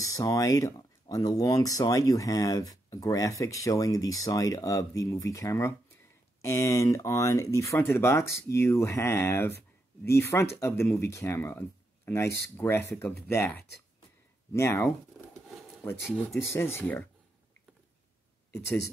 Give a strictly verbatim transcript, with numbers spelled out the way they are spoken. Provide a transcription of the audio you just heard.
Side, on the long side, you have a graphic showing the side of the movie camera. And on the front of the box, you have the front of the movie camera, a nice graphic of that. Now, let's see what this says here. It says